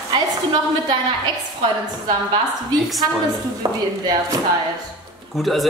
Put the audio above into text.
Als du noch mit deiner Ex-Freundin zusammen warst, wie fandest du Bibi in der Zeit? Gut, also